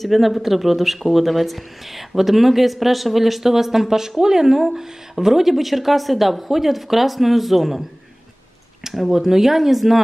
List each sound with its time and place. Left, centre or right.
0.0 s speech: centre
8.8 s speech: centre